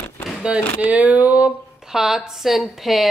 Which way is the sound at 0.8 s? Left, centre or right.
Right.